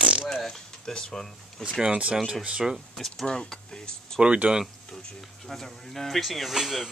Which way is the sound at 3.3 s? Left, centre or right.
Centre.